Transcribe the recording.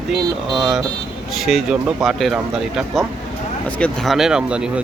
দিন, সেই জন্য পাটের আমদানিটা কম। আজকে ধানের আমদানি হয়েছে।